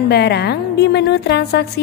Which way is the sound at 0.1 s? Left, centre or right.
Left.